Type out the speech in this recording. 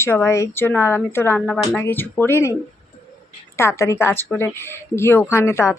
সবাই, এর জন্য আর আমি তো রান্না বান্না কিছু করিনি, তাড়াতাড়ি কাজ করে গিয়ে ওখানে।